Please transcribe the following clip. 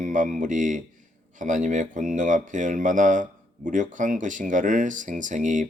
만물이 하나님의 권능 앞에 얼마나 무력한 것인가를 생생히.